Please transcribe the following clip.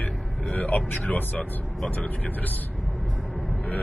60 kWh batarya tüketiriz.